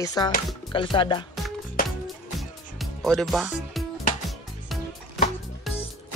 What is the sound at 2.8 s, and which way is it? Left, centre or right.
Speech, centre.